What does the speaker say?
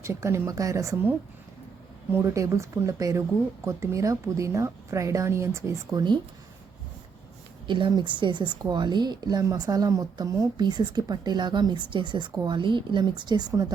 చెక్క నిమ్మకాయ రసము, 3 టేబుల్ స్పూన్ల పెరుగు, కొత్తిమీర, పుదీనా, ఫ్రైడ్ ఆనియన్స్ వేసుకొని ఇలా మిక్స్ చేసేసుకోవాలి. ఇలా మసాలా మొత్తము పీసెస్కి పట్టేలాగా మిక్స్ చేసేసుకోవాలి. ఇలా మిక్స్ చేసుకున్న.